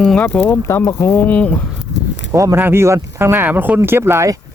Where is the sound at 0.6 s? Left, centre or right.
Left.